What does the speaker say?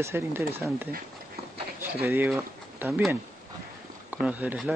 Ser interesante, ya que Diego también conoce el.